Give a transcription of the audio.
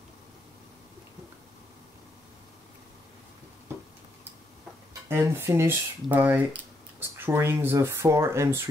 And finish by screwing the 4 M3